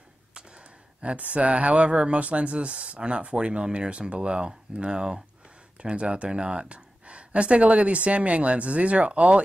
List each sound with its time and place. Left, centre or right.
0.3 s speech: right